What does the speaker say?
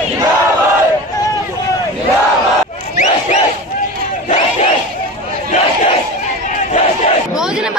భోజన.